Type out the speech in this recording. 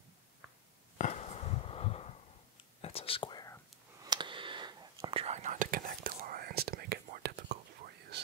That's a square. I'm trying not to connect the lines to make it more difficult for you.